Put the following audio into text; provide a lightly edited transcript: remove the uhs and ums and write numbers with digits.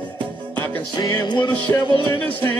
I can see him with a shovel in his hand.